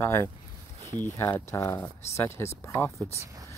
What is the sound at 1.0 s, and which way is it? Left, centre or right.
Speech, left.